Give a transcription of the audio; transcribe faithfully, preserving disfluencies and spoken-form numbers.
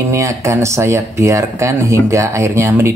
Ini akan saya biarkan hingga airnya mendidih.